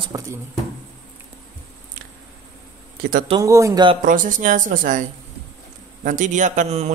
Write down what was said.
Seperti ini. Kita tunggu hingga prosesnya selesai. Nanti dia akan